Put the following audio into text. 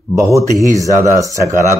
बहुत ही ज्यादा सकारात्मक।